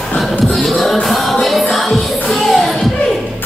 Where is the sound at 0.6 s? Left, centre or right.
Centre.